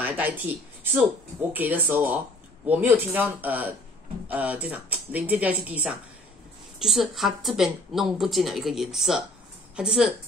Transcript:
来代替。就是我给的时候哦，我没有听到这样零件掉去地上，就是它这边弄不见了一个颜色，它就是。